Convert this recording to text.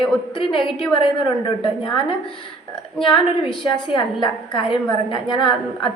ഒത്തിരി നെഗറ്റീവ് പറയുന്നവരുണ്ട് കേട്ടോ. ഞാനൊരു വിശ്വാസിയല്ല, കാര്യം പറഞ്ഞാൽ ഞാൻ.